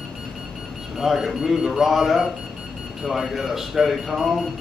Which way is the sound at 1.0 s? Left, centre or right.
Centre.